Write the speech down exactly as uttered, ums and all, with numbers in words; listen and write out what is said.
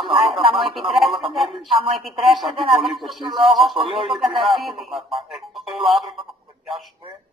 Θα μου επιτρέψετε, θα μου επιτρέψετε να δώσω το λόγο στον κύριο Καζαντζίδη. Εγώ θέλω αύριο να το κουβεντιάσουμε.